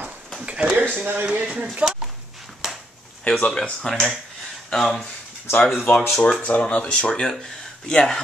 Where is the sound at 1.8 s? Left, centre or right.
Right.